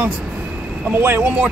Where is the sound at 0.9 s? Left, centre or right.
Right.